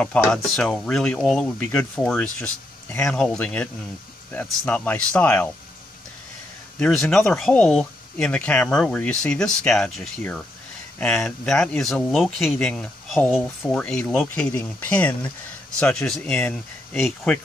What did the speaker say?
Monopod, so really all it would be good for is just hand-holding it, and that's not my style. There is another hole in the camera where you see this gadget here, and that is a locating hole for a locating pin, such as in a quick